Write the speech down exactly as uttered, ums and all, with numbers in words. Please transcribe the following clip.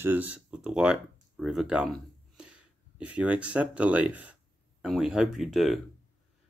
Of the White River Gum. If you accept a leaf, and we hope you do.